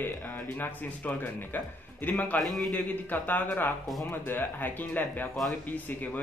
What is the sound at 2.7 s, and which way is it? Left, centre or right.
A man's voice, left.